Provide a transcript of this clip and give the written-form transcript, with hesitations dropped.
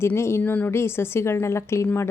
ಇನ್ನು ನೋಡಿ, ಈ ಸಸಿಗಳನ್ನೆಲ್ಲ ಕ್ಲೀನ್.